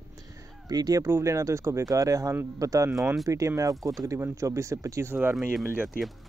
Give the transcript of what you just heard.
PTA approve लेना तो इसको बेकार है। हाँ बता, नॉन PTA में आपको तकरीबन 24 से 25 हज़ार में ये मिल जाती है।